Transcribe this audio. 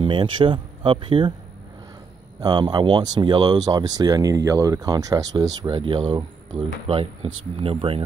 Mancha up here. I want some yellows. Obviously, I need a yellow to contrast with this. Red, yellow, blue, right? It's no brainer.